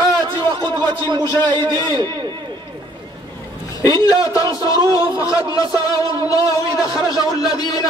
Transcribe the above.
وقدوة المجاهدين. إلا تنصروه فقد نصره الله إذا أخرجه الذين.